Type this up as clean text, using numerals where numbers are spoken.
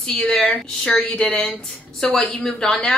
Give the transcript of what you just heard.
See you there. Sure you didn't. So what, you moved on now?